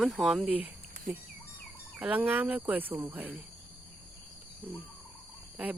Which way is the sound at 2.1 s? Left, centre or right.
Right.